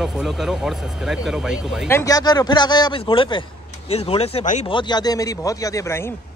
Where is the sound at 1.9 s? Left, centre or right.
Centre.